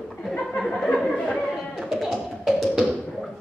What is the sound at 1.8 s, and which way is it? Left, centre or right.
Tap, centre.